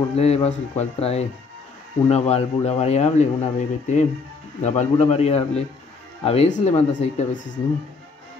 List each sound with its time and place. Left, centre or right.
0.1 s speech: left